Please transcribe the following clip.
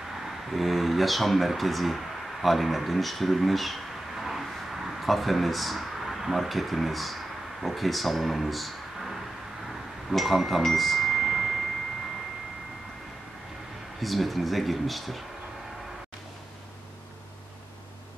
Yaşam merkezi haline dönüştürülmüş. Kafemiz, marketimiz, okey salonumuz, lokantamız hizmetinize girmiştir.